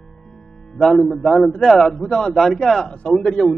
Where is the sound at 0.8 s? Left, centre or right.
Centre.